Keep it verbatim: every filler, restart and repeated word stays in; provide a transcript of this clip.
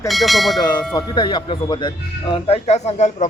त्यांच्यासोबत अ, स्वातीताई आपल्यासोबत आहेत. अ, ताई, काय सांगाल?